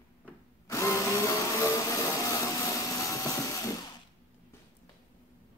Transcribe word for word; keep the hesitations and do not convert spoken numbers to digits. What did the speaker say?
(no speech)